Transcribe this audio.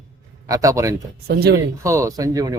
आतापर्यंत. संजीवनी. हो, संजीवनी.